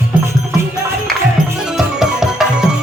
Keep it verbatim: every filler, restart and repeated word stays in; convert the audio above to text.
சிங்காரி கரடி.